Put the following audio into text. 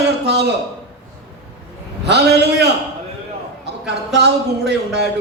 കർത്താവ്. ഹല്ലേലൂയ. അപ്പൊ കർത്താവ് കൂടെ ഉണ്ടായിട്ട്.